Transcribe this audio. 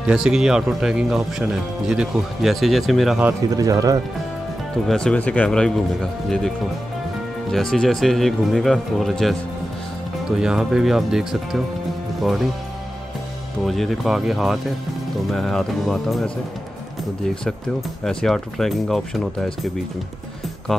जैसे कि ये ऑटो ट्रैकिंग का ऑप्शन है, ये देखो जैसे जैसे मेरा हाथ इधर जा रहा है तो वैसे वैसे कैमरा भी घूमेगा। ये देखो जैसे जैसे ये घूमेगा और जैसे, तो यहाँ पे भी आप देख सकते हो रिकॉर्डिंग। तो ये देखो आगे हाथ है, तो मैं हाथ घुमाता हूँ ऐसे, तो देख सकते हो ऐसे ऑटो ट्रैकिंग का ऑप्शन होता है इसके बीच में।